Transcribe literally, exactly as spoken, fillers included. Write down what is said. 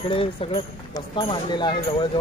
इकडे सगळं बस्ता मांडलेला आहे जवळजवळ.